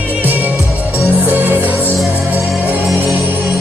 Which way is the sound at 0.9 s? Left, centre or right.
Right.